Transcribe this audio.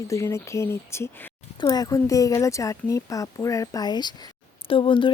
দুজনে খেয়ে নিচ্ছি। তো এখন দিয়ে গেল চাটনি, পাঁপড় আর পায়েস। তো বন্ধুরা।